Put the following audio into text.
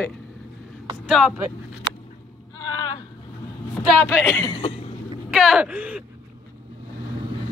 Stop it. Stop it. Go.